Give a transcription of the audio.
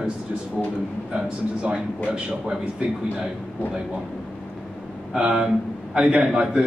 Opposed to just for them some design workshop where we think we know what they want. And again, like